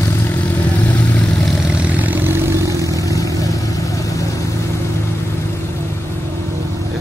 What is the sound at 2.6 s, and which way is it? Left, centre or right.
Vehicle, right.